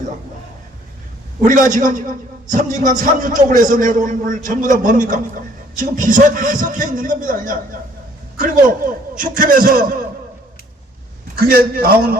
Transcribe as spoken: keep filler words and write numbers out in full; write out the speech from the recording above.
우리가 지금 섬진강 상류 쪽으로 해서 내려오는 물 전부 다 뭡니까? 지금 비소에 다 섞여 있는 겁니다, 그냥. 그리고 축협에서 그게 나온.